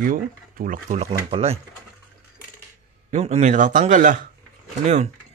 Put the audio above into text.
Yun, tulak-tulak lang pala eh. Yun, may natatanggal ah. Ano yun?